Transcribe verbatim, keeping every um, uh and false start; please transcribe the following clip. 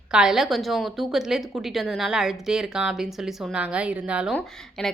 காலையில் கொஞ்சம் தூக்கத்துலேயே கூட்டிகிட்டு வந்ததுனால அழுதுகிட்டே இருக்கான் அப்படின்னு சொல்லி சொன்னாங்க. இருந்தாலும் எனக்கு.